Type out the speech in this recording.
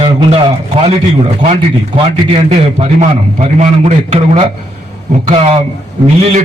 కాకుండా క్వాలిటీ కూడా, క్వాంటిటీ అంటే పరిమాణం కూడా ఎక్కడ కూడా ఒక మిల్లీ.